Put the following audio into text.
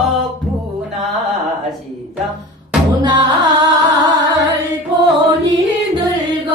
늙었구나. 시작. 오날 보니.